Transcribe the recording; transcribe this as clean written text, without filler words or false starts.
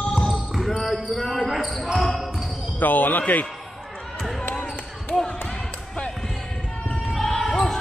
Oh, unlucky.